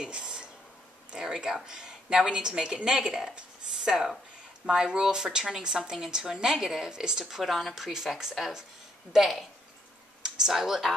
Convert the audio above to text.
There we go. Now we need to make it negative. So my rule for turning something into a negative is to put on a prefix of be. So I will